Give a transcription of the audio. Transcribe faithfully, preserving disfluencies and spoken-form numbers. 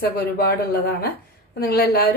ഒക്കെ ഒരുപാടുള്ളതാണ്. നിങ്ങളെല്ലാവരും.